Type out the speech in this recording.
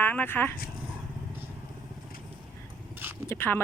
างนะคะ จะพามา